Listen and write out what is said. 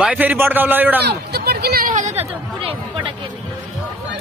भाइ फेरि पड्काउला एउटा।